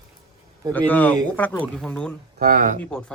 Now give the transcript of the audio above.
แล้วก็ นี่ โอ้ปลั๊กโหลดอยู่ฝั่งนู้น ถ้า มีโปรดไฟ